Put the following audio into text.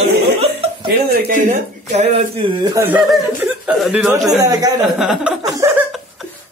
ఏంది కైనా? కైనా వచ్చింది. అది. కైనా.